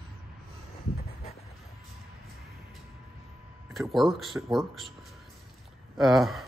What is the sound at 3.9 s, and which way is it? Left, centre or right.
Speech, centre.